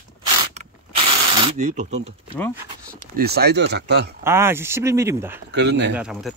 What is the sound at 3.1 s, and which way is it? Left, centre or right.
Speech, right.